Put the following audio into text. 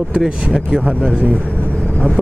O trechinho aqui, o radarzinho.